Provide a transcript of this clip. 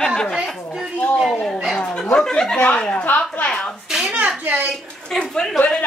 Jake's duty. Oh, now look at that. Talk loud. Stand up, Jake. Put it